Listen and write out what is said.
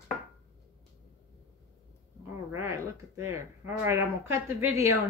All right, look at there. All right, I'm gonna cut the video.